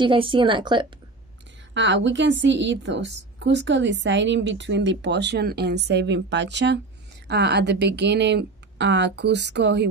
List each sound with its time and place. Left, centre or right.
0.0 s speech: right
1.7 s a woman's voice: right